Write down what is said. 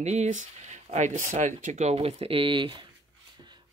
These, I decided to go with a